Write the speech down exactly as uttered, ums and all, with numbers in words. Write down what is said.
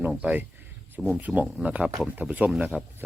น้องไป สุมุมสุหมองนะครับผมท่านผู้ชมนะครับ